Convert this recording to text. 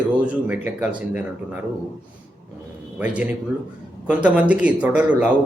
రోజు మెట్లెక్కాల్సిందేనంటున్నారు వైద్య నిపుణులు. కొంతమందికి తొడలు లావు.